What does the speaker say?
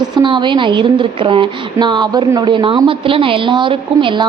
பர்சனாகவே நான் இருந்திருக்கிறேன். நான் அவருடைய நாமத்தில் நான் எல்லாருக்கும் எல்லா.